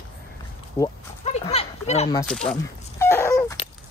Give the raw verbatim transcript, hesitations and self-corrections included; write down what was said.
What? I don't mess with them.